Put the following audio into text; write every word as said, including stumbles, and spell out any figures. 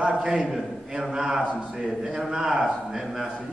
God came to Ananias and said, Ananias, and Ananias said,